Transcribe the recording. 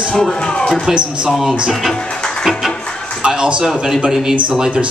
We're gonna play some songs. I also, if anybody needs to light their